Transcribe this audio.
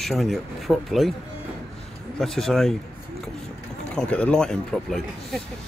Showing you it properly. That is a... I can't get the light in properly.